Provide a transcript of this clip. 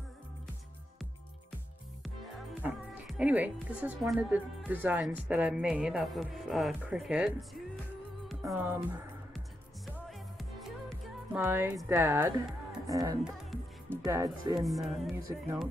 Anyway, this is one of the designs that I made off of Cricut. My dad, and dad's in the music note.